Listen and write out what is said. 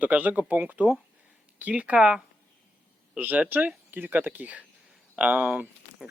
Do każdego punktu kilka rzeczy, kilka takich,